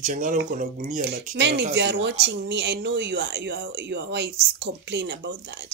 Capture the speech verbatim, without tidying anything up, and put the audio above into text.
Changana huko na gunia na Men, if you are kikaratasi. Watching me, I know your your your wives complain about that.